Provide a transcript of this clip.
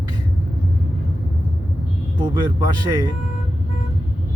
পূবের পাশে।